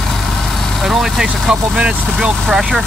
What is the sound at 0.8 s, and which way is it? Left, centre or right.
Speech, centre.